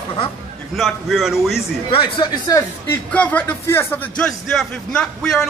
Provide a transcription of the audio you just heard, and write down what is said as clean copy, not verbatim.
If not, where and who is he? Right, so it says, he covered the face of the judges thereof. If not, where and